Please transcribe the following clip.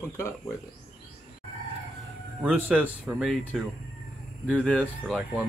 Cut with it. Ruth says for me to do this for like 1